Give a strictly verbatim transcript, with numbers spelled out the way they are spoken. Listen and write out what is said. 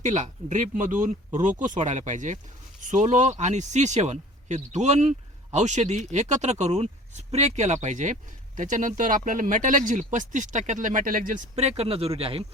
तिला ड्रीपमधून रोको सोडायला पाहिजे. सोलो आणि सी सेवन हे दोन औषधी एकत्र करून स्प्रे केला पाहिजे. त्याच्यानंतर आपल्याला मेटॅलेक्झिल पस्तीस टक्क्यातलं मेटॅलेक्झिल स्प्रे करणं जरुरी आहे.